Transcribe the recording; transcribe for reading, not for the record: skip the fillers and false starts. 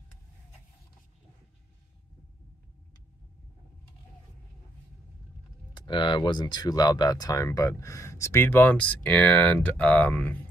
It wasn't too loud that time, but speed bumps and